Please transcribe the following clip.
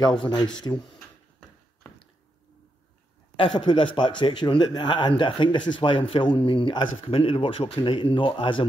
Galvanised steel. If I put this back section on it, and I think this is why I'm filming as I've come into the workshop tonight and not as I'm